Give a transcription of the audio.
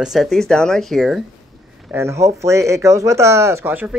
Set these down right here, and hopefully it goes with us. Cross your fingers.